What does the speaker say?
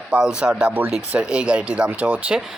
Pulsar double ডিক্সের এই গাড়িটির দাম চাওয়া হচ্ছে।